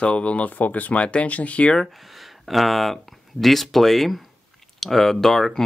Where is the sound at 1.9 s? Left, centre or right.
Centre.